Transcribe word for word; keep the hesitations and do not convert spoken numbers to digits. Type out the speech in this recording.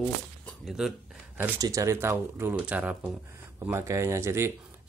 Itu harus dicari tahu dulu cara pemakaiannya. Jadi.